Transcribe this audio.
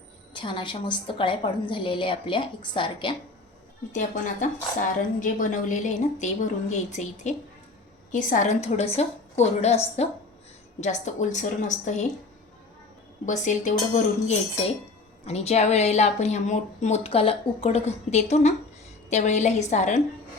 छान अशा मस्त कळ्या पाडून झालेल्या आहे आपल्या एकसारख्या. इथे आपण आता सारण जे बनवलेलं आहे ना ते भरून घ्यायचं. इथे हे सारण थोडंसं कोरडं असतं, जास्त ओलसर नसतं. हे बसेल तेवढं भरून घ्यायचं आहे. आणि ज्या वेळेला आपण ह्या मोदकाला उकड देतो ना त्यावेळेला हे सारण.